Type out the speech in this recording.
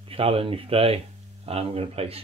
Challenge day. I'm going to play.